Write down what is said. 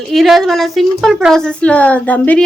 ఈరోజు మనం సింపుల్ ప్రాసెస్లో దమ్ బిర్యానీ.